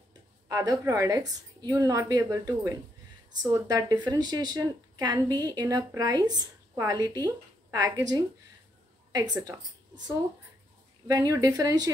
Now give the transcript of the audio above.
Other products, you will not be able to win. So that differentiation can be in a price, quality, packaging, etc. So when you differentiate